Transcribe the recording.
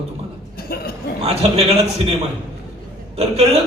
तुम्हाला, माझा वेगळाच सिनेमा आहे. तर कळलं.